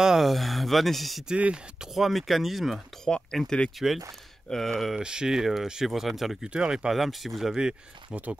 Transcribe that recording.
Va nécessiter trois mécanismes, trois intellectuels chez votre interlocuteur. Et par exemple, si vous avez votre